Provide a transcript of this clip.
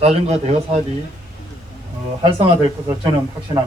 자전거 대여 사업이 활성화될 것을 저는 확신합니다.